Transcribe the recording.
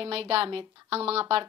May gamit ang mga parte.